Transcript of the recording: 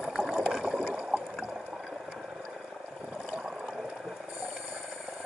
(no speech)